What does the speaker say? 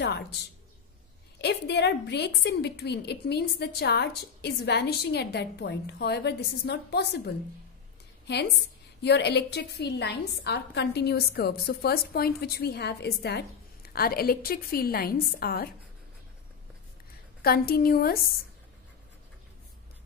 Charge. If there are breaks in between, it means the charge is vanishing at that point. However, this is not possible. Hence, your electric field lines are continuous curves. So first point which we have is that our electric field lines are continuous